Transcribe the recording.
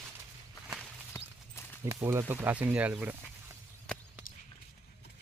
ఈ పూలతో క్రాసింగ్ చేయాలి ఇప్పుడు.